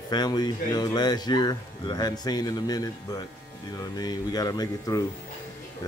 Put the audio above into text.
Family, you know, last year that I hadn't seen in a minute, but you know what I mean? We got to make it through.